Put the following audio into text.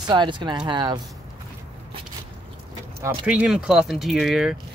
Side is going to have a premium cloth interior.